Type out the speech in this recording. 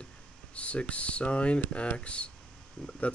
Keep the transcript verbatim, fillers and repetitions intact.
six sine x, that's